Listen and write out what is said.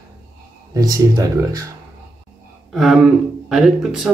Let's see if that works. I did put some